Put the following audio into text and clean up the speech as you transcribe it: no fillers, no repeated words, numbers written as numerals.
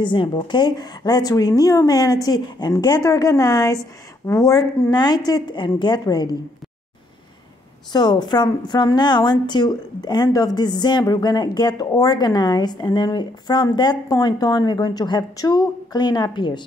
December, okay? Let's renew humanity and get organized, work united, and get ready. So from now until end of December, we're gonna get organized, and then from that point on, we're going to have two cleanup years.